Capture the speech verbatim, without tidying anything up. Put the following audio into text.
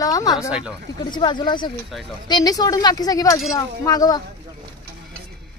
मागं. साईडला. तिकडची बाजूला सगळी. त्यांनी सोडून बाकी सगळी बाजूला मागवा.